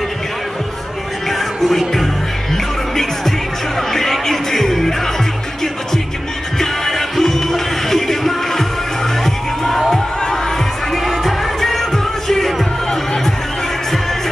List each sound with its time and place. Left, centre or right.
1.3 s music: centre
6.6 s music: centre
9.8 s crowd: left
10.9 s music: centre